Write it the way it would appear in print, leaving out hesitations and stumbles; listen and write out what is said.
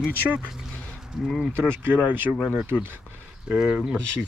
Нічок. Трошки раніше в мене тут значить,